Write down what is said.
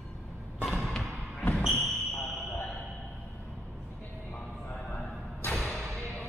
Outside. Long sideline.